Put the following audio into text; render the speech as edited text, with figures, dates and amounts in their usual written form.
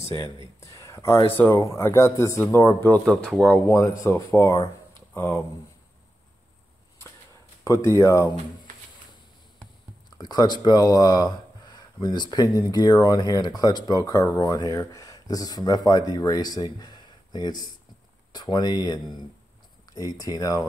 Insanity. All right, so I got this Zenora built up to where I want it so far. Put the clutch bell, this pinion gear on here and the clutch bell cover on here. This is from FID Racing. I think it's 20 and 18. I don't